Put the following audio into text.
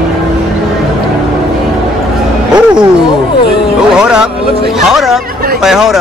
Ooh. Ooh, hold up. Hold up. Wait, hold up.